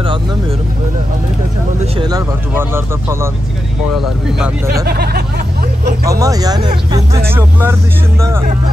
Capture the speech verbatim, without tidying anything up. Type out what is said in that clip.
Anlamıyorum. Böyle Amerika temalı şeyler var duvarlarda falan, boyalar bilmem neler. Ama yani vintage shoplar dışında.